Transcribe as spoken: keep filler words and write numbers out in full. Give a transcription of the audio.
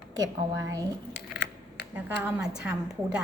เก็บเอาไว้ แล้วก็เอามาทำพูดะ